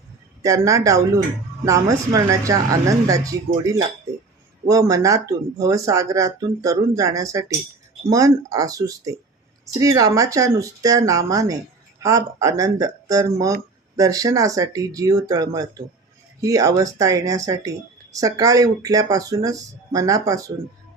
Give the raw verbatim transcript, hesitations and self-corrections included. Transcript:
त्यांना डावलून नामस्मरणाच्या आनंदाची गोडी लागते व मनातून भवसागरातून तरून जाण्यासाठी मन आसुसते. श्रीरामाच्या नुसत्या नामाने हा आनंद, तर मग दर्शनासाठी जीव तळमळतो. ही अवस्था येण्यासाठी सकाळी उठल्यापासूनच मनापासून.